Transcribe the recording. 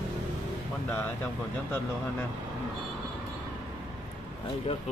Honda ở trong còn trắng tinh luôn anh em. Đấy, rất.